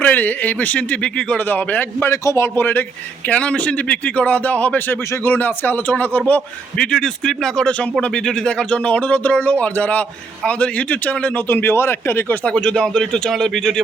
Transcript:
রেটে এই মেশিনটি বিক্রি করে দেওয়া হবে, একবারে খুব অল্প রেটে। কেন মেশিনটি বিক্রি করা দেওয়া হবে সে বিষয়গুলো নিয়ে আজকে আলোচনা করব। ভিডিওটি স্কিপ না করে সম্পূর্ণ ভিডিওটি দেখার জন্য অনুরোধ রইল। আর যারা আমাদের ইউটিউব চ্যানেলে নতুন ভিউয়ার, একটা রিকোয়েস্ট থাকবে, যদি আমাদের ইউটিউব চ্যানেলের ভিডিওটি